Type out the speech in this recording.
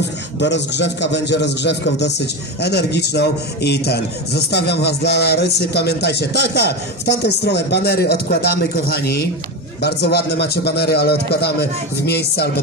Bo rozgrzewka będzie rozgrzewką dosyć energiczną i ten. Zostawiam was dla Larysy, pamiętajcie, tak, w tamtą stronę banery odkładamy, kochani. Bardzo ładne macie banery, ale odkładamy w miejsce albo